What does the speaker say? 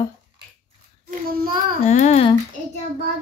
মামা। হ্যাঁ। এটা।